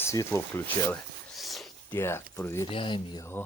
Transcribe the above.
Світло включили. Так, провіряємо його.